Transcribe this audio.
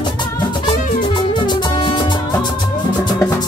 (no speech)